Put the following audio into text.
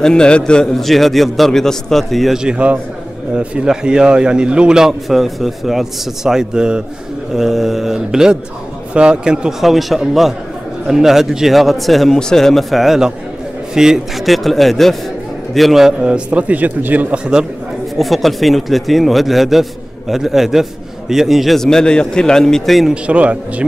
أن هذه الجهة ديال الدار البيضاء سطات هي جهة فلاحية يعني الأولى على الصعيد البلاد، فكنتوخاو إن شاء الله أن هذه الجهة غتساهم مساهمة فعالة في تحقيق الأهداف ديال استراتيجية الجيل الأخضر في أفق 2030. وهذا الأهداف هي إنجاز ما لا يقل عن 200 مشروع.